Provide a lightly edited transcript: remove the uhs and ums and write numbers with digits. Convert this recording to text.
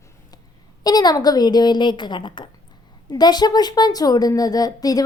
ഇനി നമുക്ക് വീഡിയോയിലേക്ക് കടക്കാം. ദശപുഷ്പം ചൂടുന്നത്.